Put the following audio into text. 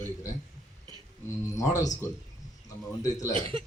தெரிவிக்கிறேன். Model school நம்ம ஒன்றியத்தில்.